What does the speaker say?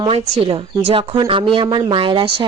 সময় ছিল যখন আমি আমার মায়ের আশায়।